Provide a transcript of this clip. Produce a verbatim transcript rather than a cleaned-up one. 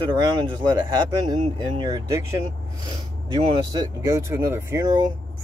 Sit around and just let it happen in, in your addiction? Do you wanna sit and go to another funeral?